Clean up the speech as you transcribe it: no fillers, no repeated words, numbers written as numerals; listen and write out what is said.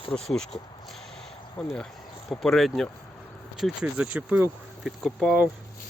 Про сушку. Вон я попередньо чуть-чуть зачепив, підкопав.